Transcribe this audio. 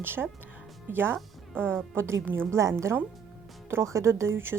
Я подрібнюю блендером, трохи додаючи.